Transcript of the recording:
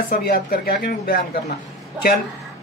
सब याद करके आके मेरे को बयान करना। चल।